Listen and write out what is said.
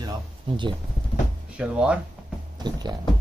जनाब। जी। शलवार। ठीक है।